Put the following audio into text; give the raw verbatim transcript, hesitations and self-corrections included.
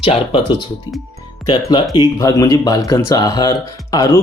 चार पाचच होती. त्यातला एक भाग म्हणजे बालकांचा आहार, आरोग्य.